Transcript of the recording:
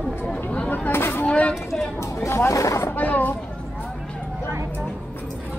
Tayo sa guhit. Bahala na kayo.